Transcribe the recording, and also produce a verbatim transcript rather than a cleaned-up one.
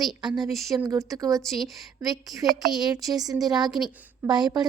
అన్న విషయం గుర్తుకు వచ్చి వెక్కి వెక్కి ఏడ్చేసింది రాగిణి. భయపడ.